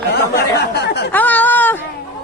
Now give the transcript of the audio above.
આવો આવો.